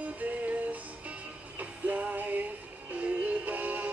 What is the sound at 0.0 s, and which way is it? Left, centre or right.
Music, right.